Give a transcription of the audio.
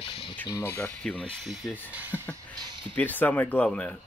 Очень много активности здесь. Теперь самое главное.